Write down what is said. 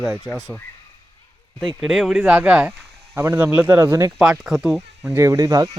जायचे. असो, आता इकडे एवढी जागा आहे, आपण जमलं तर अजून एक पाट खतू, म्हणजे एवढी भाग.